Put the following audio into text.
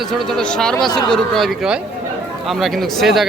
ছোট ছোট সার বাছুর গরু ক্রয় বিক্রয় আমরা কিন্তু সে জায়গায়।